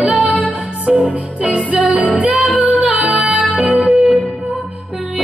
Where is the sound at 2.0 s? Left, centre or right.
Right.